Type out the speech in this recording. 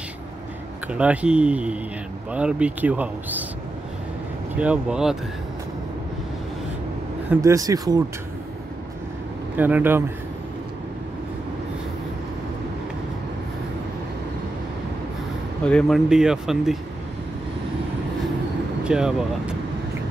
Karahi and barbecue house, क्या बात है। देसी फूड कनाडा में। और ये मंडी या फंदी, क्या बात।